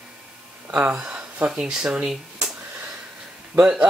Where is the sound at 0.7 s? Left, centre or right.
Right.